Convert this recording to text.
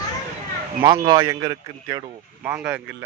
மாங்காய் எங்கே இருக்குன்னு தேடுவோம். மாங்காய் எங்கே இல்லை.